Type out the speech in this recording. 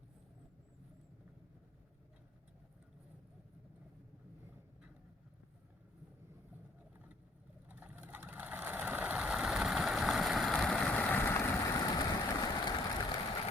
(no speech)